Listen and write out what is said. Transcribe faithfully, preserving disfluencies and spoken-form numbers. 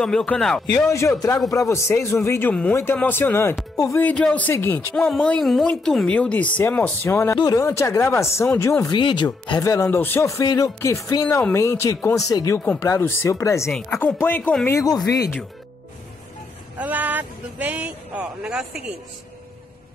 Ao meu canal. E hoje eu trago para vocês um vídeo muito emocionante. O vídeo é o seguinte: uma mãe muito humilde se emociona durante a gravação de um vídeo, revelando ao seu filho que finalmente conseguiu comprar o seu presente. Acompanhe comigo o vídeo. Olá, tudo bem? Ó, o negócio é o seguinte.